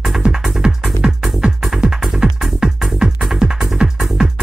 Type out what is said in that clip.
(no speech)